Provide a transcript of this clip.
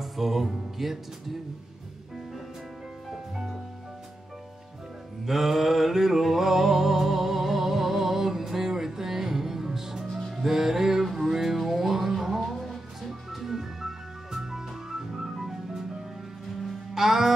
Forget to do. The little ordinary things that everyone ought to do. I